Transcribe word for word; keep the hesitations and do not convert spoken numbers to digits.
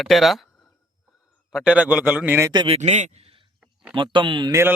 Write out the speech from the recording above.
పట్టేరా పట్టేరా గులకలు. నేనైతే వీటిని మొత్తం నీళ్ళ.